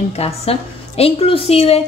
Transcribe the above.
En casa. E inclusive.